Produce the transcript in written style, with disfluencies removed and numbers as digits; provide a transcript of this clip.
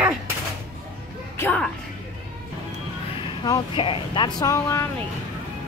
God. Okay, that's all I need.